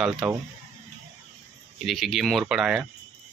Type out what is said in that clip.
डालता हूँ। ये देखिए गेम मोड पर आया।